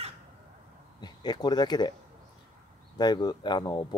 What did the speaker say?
これだけでだいぶ